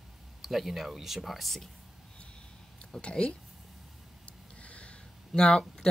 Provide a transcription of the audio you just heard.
Let you know you should probably see. Okay. Now,